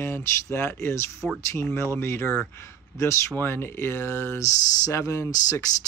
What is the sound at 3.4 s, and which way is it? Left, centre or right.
Speech, left.